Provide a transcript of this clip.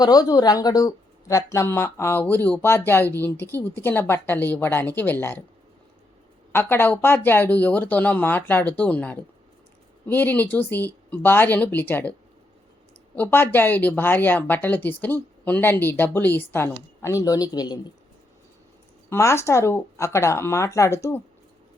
ఒకరోజు రంగడు, రత్నమ్మ ఆ ఊరి ఉపాధ్యాయుడి ఇంటికి ఉతికిన బట్టలు ఇవ్వడానికి వెళ్ళారు. అక్కడ ఉపాధ్యాయుడు ఎవరితోనో మాట్లాడుతూ ఉన్నాడు. వీరిని చూసి భార్యను పిలిచాడు. ఉపాధ్యాయుడి భార్య బట్టలు తీసుకుని, ఉండండి, డబ్బులు ఇస్తాను అని లోనికి వెళ్ళింది. మాస్టారు అక్కడ మాట్లాడుతూ.